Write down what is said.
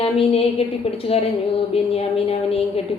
ബെന്യാമീനെ കെട്ടിപ്പിടിച്ചു കരഞ്ഞു. ബെന്യാമീൻ അവനെയും കെട്ടി.